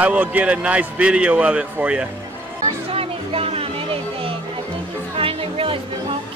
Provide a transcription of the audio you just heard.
I will get a nice video of it for you. First time he's gone on anything. I think he's finally realized we won't.